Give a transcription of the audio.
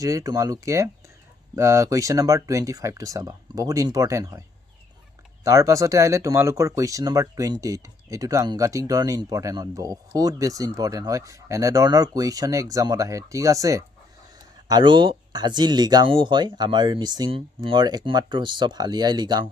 তোমালোকে question number 25টো চাবা, বহুত ইম্পৰ্টেণ্ট হয়। তাৰ পাছতে আহিলে তোমালোকৰ কুৱেশ্যন নম্বৰ 28, এইটোতো সাংঘাতিক ধৰণে ইম্পৰ্টেণ্ট হয়, বহুত বেছি ইম্পৰ্টেণ্ট হয়। এনেধৰণৰ কুৱেশ্যনে এক্সামত আহে, ঠিক আছে। আৰু আজি লিগাঙো হয়, আমাৰ মিচিঙৰ একমাত্ৰ উৎসৱ আলি আই লৃগাং।